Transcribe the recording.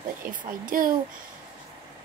But if I do,